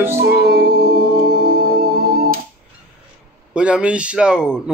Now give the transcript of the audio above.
So. Onyame nhyira wo.